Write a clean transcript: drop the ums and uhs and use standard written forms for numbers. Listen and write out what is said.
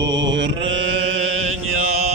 Reña.